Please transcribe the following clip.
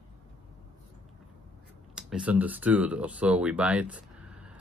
Misunderstood, or so we might.